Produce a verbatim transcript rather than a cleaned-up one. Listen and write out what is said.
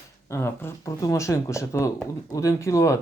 Ага, про, про ту машинку ще, то один кіловат.